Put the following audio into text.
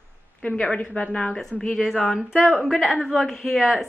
Gonna get ready for bed now, get some PJs on. So I'm gonna end the vlog here.